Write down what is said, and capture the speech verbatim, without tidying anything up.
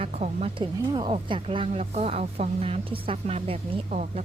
ของมาถึงให้เอาออกจากลังแล้วก็เอาฟองน้ำที่ซับมาแบบนี้ออกแล้ว